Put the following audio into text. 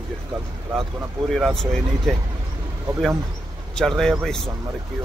कल रात को ना पूरी रात सोए नहीं थे। अभी हम चल रहे हैं भाई सोनमर्ग की।